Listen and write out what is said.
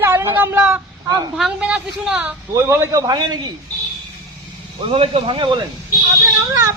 লালন গামলা ভাঙবে না কিছু না। তো ওইভাবে কেউ ভাঙে নাকি? ওইভাবে কেউ ভাঙে বলেন? আপনার গামলা।